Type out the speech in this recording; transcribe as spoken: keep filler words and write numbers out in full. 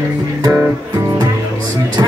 Sometimes.